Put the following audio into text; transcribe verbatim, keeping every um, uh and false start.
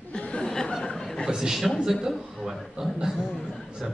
Pourquoi c'est chiant, les acteurs? Ouais. Hein? C'est un